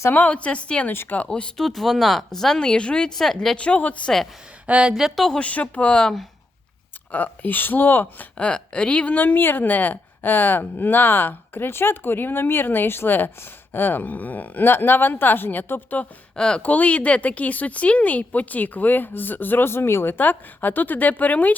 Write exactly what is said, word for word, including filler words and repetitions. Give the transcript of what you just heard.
Сама оця стіночка, ось тут вона занижується. Для чого це? Е, Для того, щоб е, е, йшло е, рівномірне е, на крильчатку, рівномірне йшло е, м, на- навантаження. Тобто, е, коли йде такий суцільний потік, ви з- зрозуміли, так? А тут іде перемичка.